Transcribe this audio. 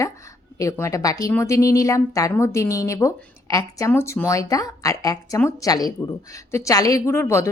এরকম একটা বাটির মধ্যে নিয়ে নিলাম। তার মধ্যে নিয়ে নেব 1 চামচ ময়দা আর 1 চামচ চালের গুঁড়ো। তো চালের গুঁড়োর বদলে